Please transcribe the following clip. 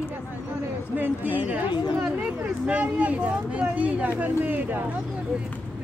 Mentira. Es una represalia contra el enfermero.